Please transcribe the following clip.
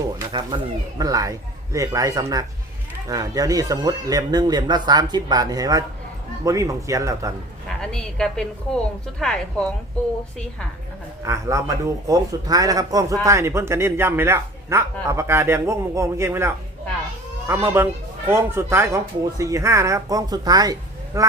นะครับ มันหลายเลขหลายสำนัก เดี๋ยวนี้สมมติเล่มหนึ่งเล่มละ30 บาทนี่ให้ว่าบ่มีหม่องเขียนแล้วตอน ค่ะ อันนี้ก็เป็นโค้งสุดท้ายของปู45นะคะ อ่ะเรามาดูโค้งสุดท้ายนะครับโค้งสุดท้ายนี่เพิ่นก็เน้นย้ำไปแล้วเนาะเอาปากกาแดงวงมงกงเก่งไว้แล้ว ค่ะ เอามาเบิ่งโค้งสุดท้ายของปู่45นะครับโค้งสุดท้าย